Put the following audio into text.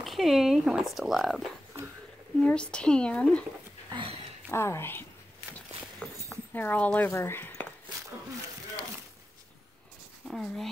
Okay, who wants to love? And there's Tan. All right. They're all over. All right.